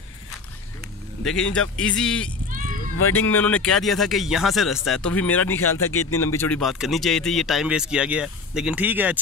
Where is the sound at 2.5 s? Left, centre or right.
Right.